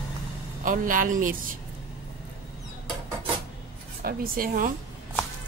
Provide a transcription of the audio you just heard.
और लाल मिर्च। अब इसे हम।